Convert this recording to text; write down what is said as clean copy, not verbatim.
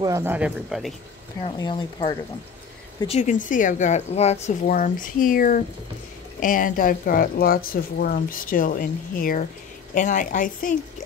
Well, not everybody. Apparently only part of them. But you can see I've got lots of worms here, and I've got lots of worms still in here. And I think